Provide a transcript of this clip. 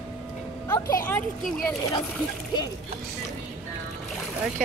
Okay, I'll just give you a little sneak peek. Okay.